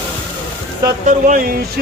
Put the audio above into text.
70 80.